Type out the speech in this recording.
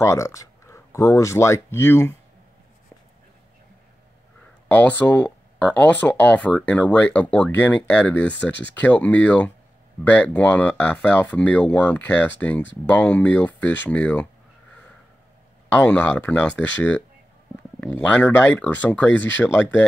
Products. Growers like you are also offered an array of organic additives such as kelp meal, bat guano, alfalfa meal, worm castings, bone meal, fish meal. I don't know how to pronounce that shit. Leonardite or some crazy shit like that.